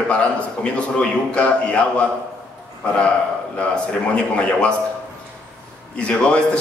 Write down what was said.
Preparándose, comiendo solo yuca y agua para la ceremonia con ayahuasca. Y llegó este